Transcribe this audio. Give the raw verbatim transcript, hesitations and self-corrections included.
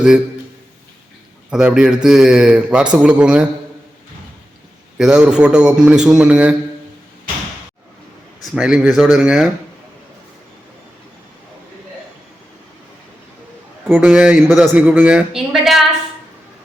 இது அதை அப்படியே எடுத்து வாட்ஸ்அப்புக்குள்ளே போங்க. ஏதாவது ஒரு ஃபோட்டோ ஓப்பன் பண்ணி சூம் பண்ணுங்க. ஸ்மைலிங் ஃபேஸோடு இருங்க. கூப்பிடுங்க, இன்பதாசனி கூப்பிடுங்க. இன்பதாஸ்.